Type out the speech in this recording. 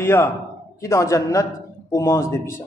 Ki dan Jannat pou manz depi sa.